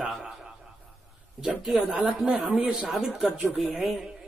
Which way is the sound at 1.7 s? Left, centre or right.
Centre.